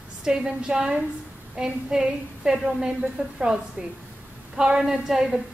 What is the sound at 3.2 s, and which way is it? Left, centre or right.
A woman's voice, right.